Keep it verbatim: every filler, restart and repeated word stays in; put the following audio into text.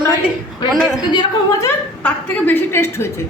মানে দেখতে যেরকম হয়েছে তার থেকে বেশি টেস্ট হয়েছে।